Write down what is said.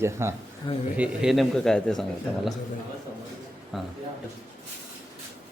हां, हे नेमकं काय ते सांगा आता मला. हां.